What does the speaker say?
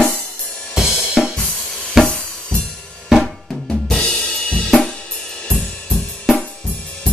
(no speech)